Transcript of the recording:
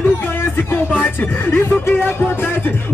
Não ganha esse combate. Isso que acontece.